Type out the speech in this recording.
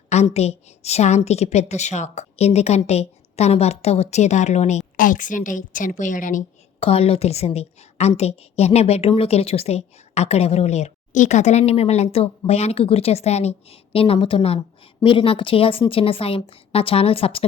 అంతే, శాంతికి పెద్ద షాక్. ఎందుకంటే తన భర్త వచ్చే దారిలోనే యాక్సిడెంట్ అయి చనిపోయాడని కాల్లో తెలిసింది. అంతే, వెంటనే బెడ్రూమ్లోకి వెళ్ళి చూస్తే అక్కడెవరూ లేరు. ఈ కథలన్నీ మిమ్మల్ని ఎంతో భయానికి గురి చేస్తాయని నేను నమ్ముతున్నాను. మీరు నాకు చేయాల్సిన చిన్న సాయం నా ఛానల్ సబ్స్క్రైబ్.